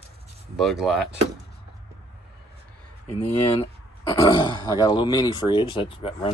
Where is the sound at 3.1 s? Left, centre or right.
Left.